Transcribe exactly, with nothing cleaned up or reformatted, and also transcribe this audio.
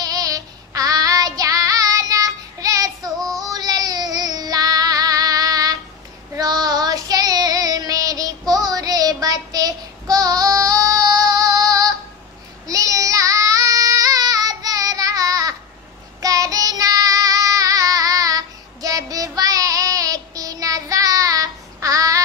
आ जाना रसूल अल्लाह। रोशन मेरी कुर्बत को लिल्लाह ज़रा करना, जब वक्त नज़ा।